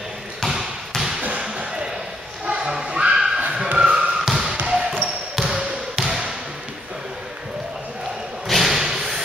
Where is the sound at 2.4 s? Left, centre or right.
Right.